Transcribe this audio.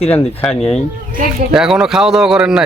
খাই নাই। এখনো খাওয়া দাওয়া করেন নাই?